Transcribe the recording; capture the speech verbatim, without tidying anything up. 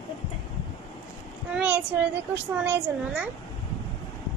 আমি এই ছড়িতে করছি মানে এই জন্য না।